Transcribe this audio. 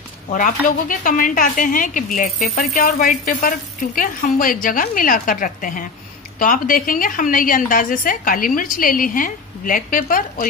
और आप लोगों के कमेंट आते हैं कि ब्लैक पेपर क्या और वाइट पेपर, क्योंकि हम वो एक जगह मिला कर रखते हैं। तो आप देखेंगे हमने ये अंदाजे से काली मिर्च ले ली है, ब्लैक पेपर और।